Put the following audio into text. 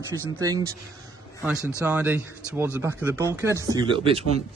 And things, nice and tidy towards the back of the bulkhead. A few little bits want